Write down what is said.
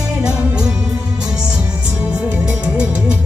的人为爱伤济。